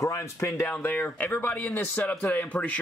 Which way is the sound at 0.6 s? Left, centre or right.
Left.